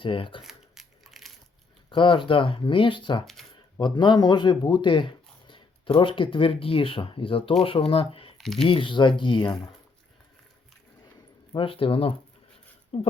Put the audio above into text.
Як. Кожна мишця, одна може бути трошки твердіша, із-за того, що вона більш задіяна. Бачите, воно. Ну,